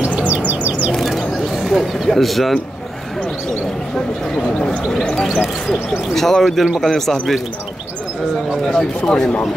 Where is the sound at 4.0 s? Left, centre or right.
Centre.